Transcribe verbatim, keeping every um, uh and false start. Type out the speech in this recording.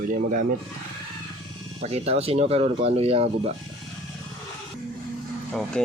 Pwede magamit. Pakita ko sa inyo karon kung ano yung guba. Okay.